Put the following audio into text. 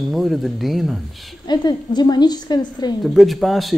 Mood of the demons. Это демоническое настроение. The Brijbasi